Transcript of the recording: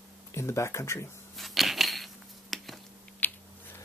in the backcountry.